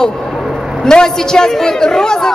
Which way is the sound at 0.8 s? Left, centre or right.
Centre.